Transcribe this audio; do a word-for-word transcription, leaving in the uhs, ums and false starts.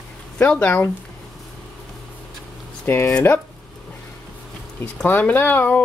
Fell down. Stand up. He's climbing out.